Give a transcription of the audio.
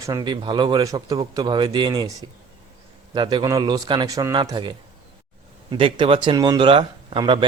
কানেকশনটি ভালো করে শক্তপোক্তভাবে দিয়ে নিয়েছি, যাতে কোনো লুজ কানেকশন না থাকে। দেখতে পাচ্ছেন বন্ধুরা, আমরা।